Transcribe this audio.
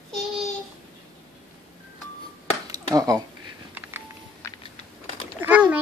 Uh-oh.